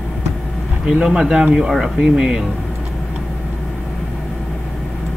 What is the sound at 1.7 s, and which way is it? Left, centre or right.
Speech, centre.